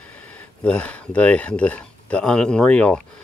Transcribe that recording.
The unreal.